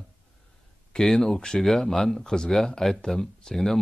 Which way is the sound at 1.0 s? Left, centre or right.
Centre.